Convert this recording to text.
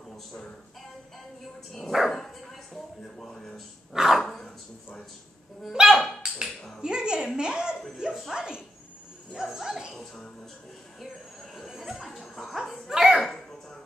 Stutter. And you were teased for that in high school? Yeah, well, yes. Got in some fights. But, You're getting mad? You're funny. You're funny. Difficult time in high school. I don't want your paw. Difficult time.